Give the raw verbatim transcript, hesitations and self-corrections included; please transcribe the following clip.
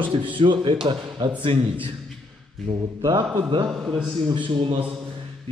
Можете все это оценить. Ну вот так вот, да, красиво все у нас.